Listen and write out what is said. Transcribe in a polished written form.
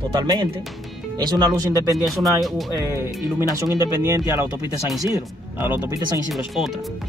Totalmente. Es una luz independiente, es una iluminación independiente a la autopista de San Isidro. La autopista de San Isidro es otra.